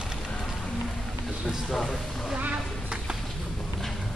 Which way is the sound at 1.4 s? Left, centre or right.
Centre.